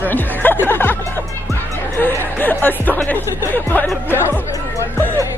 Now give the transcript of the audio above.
Astonished by the bill.